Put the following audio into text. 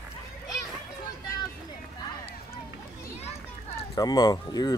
It's 2005. Come on. You.